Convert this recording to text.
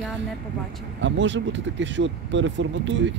Я не побачила. А може бути таке, що от переформатують.